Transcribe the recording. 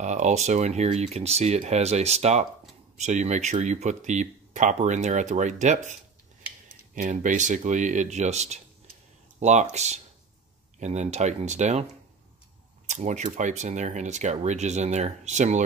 Also in here you can see it has a stop, so you make sure you put the copper in there at the right depth, and basically it just locks and then tightens down once your pipe's in there, and it's got ridges in there similar.